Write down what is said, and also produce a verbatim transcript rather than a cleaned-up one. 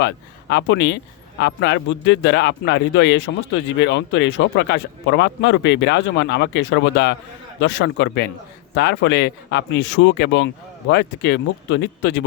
আপনি আপনার বুদ্ধির দ্বারা আপনার হৃদয়ে সমস্ত জীবের অন্তরে স্বপ্রকাশ পরমাত্মা রূপে বিরাজমান আমাকে সর্বদা দর্শন করবেন। তার ফলে আপনি সুখ এবং ভয় থেকে মুক্ত নিত্য জীবন।